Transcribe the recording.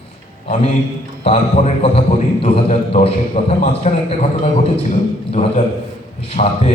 আমি তারপরের কথা বলি, 2010-এর কথা। মাঝখানে একটা ঘটনা ঘটেছিল 2007-এ।